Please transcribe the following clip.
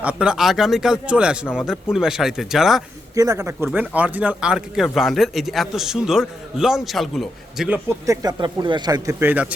আপনারা আগামীকাল চলে আসুন আমাদের পূর্ণিমা শাড়িতে। যারা কেনাকাটা করবেন অরিজিনাল আরকেকে ব্র্যান্ডের এই যে এত সুন্দর লং শালগুলো, যেগুলো প্রত্যেকটা আপনারা পূর্ণিমা শাড়িতে পেয়ে যাচ্ছেন।